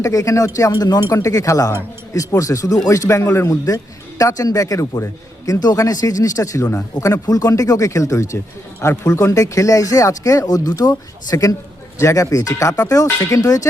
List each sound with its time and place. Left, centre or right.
0.0 s speech: left
0.7 s speech: left
1.2 s speech: left
5.5 s speech: left
11.9 s speech: left